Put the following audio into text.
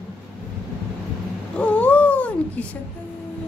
ओ, उनकी शक्ल।